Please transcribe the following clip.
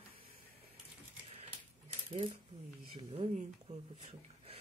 И светлую, и зелененькую вот сюда.